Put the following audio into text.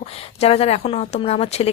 যারা যারা এখনও তোমরা আমার ছেলে।